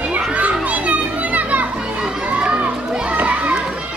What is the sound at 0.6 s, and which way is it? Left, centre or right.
Children playing, right.